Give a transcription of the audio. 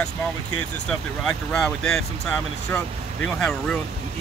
Smaller kids and stuff that like to ride with dad sometime in the truck, they're gonna have a real